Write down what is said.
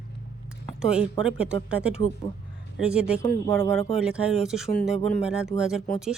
তো এরপরে ভেতরটাতে ঢুকবো। আর এই যে দেখুন বড় বড় করে লেখাই রয়েছে সুন্দরবন মেলা 2025।